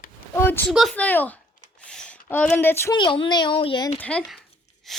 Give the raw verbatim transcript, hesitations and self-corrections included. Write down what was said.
어, 죽었어요. 어, 근데 총이 없네요, 얘한텐.